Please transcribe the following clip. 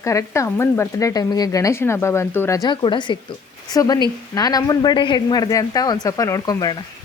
Correct ಅಮ್ಮನ birthday ಟೈಮಿಗೆ ಗಣೇಶನ ಹಬ್ಬ ಬಂತು, ರಜಾ ಕೂಡ ಸಿಕ್ತು. ಸೊ ಬನ್ನಿ, ನಾನು ಅಮ್ಮನ ಬರ್ಡೇ ಹೇಗೆ ಮಾಡಿದೆ ಅಂತ ಒಂದು ಸ್ವಲ್ಪ ನೋಡ್ಕೊಂಬರೋಣ.